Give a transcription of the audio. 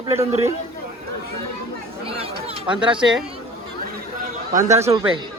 Plate tandoori 1500, 1500 रुपये.